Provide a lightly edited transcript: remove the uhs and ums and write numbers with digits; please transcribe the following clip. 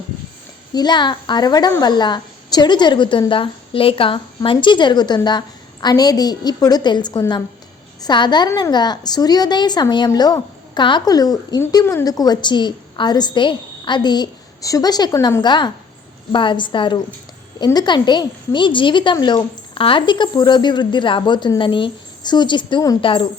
ఇలా అరవడం వల్ల చెడు జరుగుతుందా లేక మంచి జరుగుతుందా అనేది ఇప్పుడు తెలుసుకుందాం. సాధారణంగా సూర్యోదయ సమయంలో కాకులు ఇంటి ముందుకు వచ్చి అరుస్తే అది శుభశకునంగా భావిస్తారు. ఎందుకంటే మీ జీవితంలో ఆర్థిక పురోభివృద్ధి రాబోతుందని సూచిస్తూ ఉంటారు.